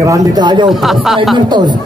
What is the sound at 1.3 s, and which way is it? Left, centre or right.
Speech, centre.